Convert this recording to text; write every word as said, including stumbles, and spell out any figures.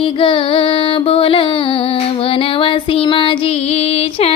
ग बोल वनवासी माझी.